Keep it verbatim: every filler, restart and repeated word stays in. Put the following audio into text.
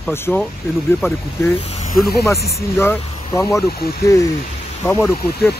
Passion et n'oubliez pas d'écouter le nouveau Maxi Single, Pas moi de côté, pas moi de côté.